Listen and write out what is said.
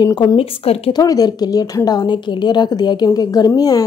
इनको मिक्स करके थोड़ी देर के लिए ठंडा होने के लिए रख दिया, क्योंकि गर्मियाँ हैं।